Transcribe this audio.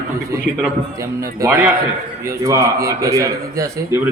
ખુરશી તરફ તેમને વાળ્યા છે એવા આચાર્ય દીધા છે. દેવવ્રત.